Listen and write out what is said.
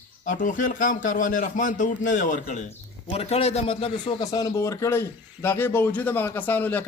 اټوخیل قام کاروان رحمان ته ووټ نه دی ورکړی، ورکړی د مطلب څو کسانو به ورکړی، د هغې باوجود هم هغه کسانو.